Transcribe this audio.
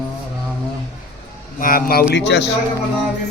Ram. माऊलीच्या.